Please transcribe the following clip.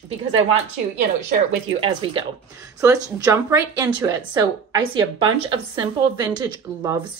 Because I want to, you know, share it with you as we go. So let's jump right into it. So I see a bunch of simple vintage love